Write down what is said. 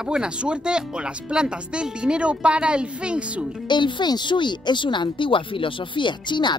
Buena suerte o las plantas del dinero para el Feng Shui. El Feng Shui es una antigua filosofía china.